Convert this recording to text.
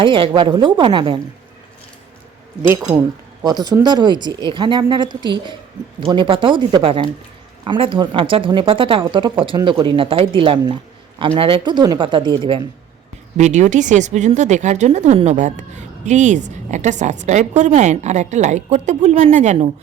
তাই একবার হলেও বানাবেন। দেখুন কত সুন্দর হয়েছে। এখানে আপনারা দুটি ধনে পাতাও দিতে পারেন। আমরা কাঁচা ধনে পাতাটা অতটা পছন্দ করি না, তাই দিলাম না। আপনারা একটু ধনে পাতা দিয়ে দেবেন। ভিডিওটি শেষ পর্যন্ত দেখার জন্য ধন্যবাদ। প্লিজ একটা সাবস্ক্রাইব করবেন আর একটা লাইক করতে ভুলবেন না যেন।